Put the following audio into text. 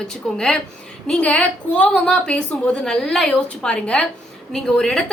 வச்சுக்கோங்க. நீங்க கோபமா பேசும்போது நல்லா யோசிச்சு பாருங்க. நீங்க ஒரு இடத்துல